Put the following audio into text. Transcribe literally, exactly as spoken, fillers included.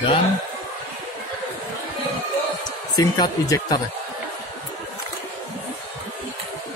Dan SIM card ejector.